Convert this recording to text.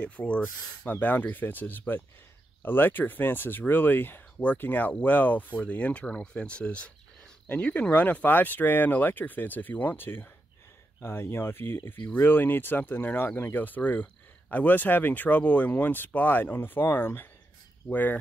For my boundary fences, but electric fence is really working out well for the internal fences. And you can run a 5-strand electric fence if you want to. You know, if you really need something they're not going to go through. I was having trouble in one spot on the farm where